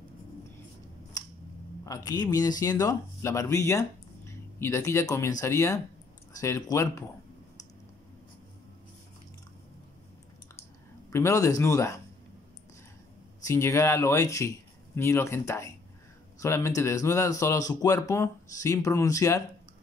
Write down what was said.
Aquí viene siendo la barbilla y de aquí ya comenzaría a hacer el cuerpo. Primero desnuda, sin llegar a lo ecchi ni lo hentai. Solamente desnuda, solo su cuerpo, sin pronunciar.